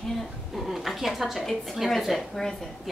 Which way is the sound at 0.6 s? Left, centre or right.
Centre.